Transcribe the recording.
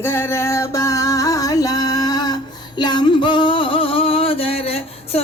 Bala Lambodara.